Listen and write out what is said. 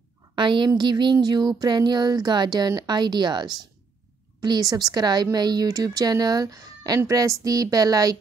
I am giving you perennial garden ideas. Please subscribe my YouTube channel and press the bell icon.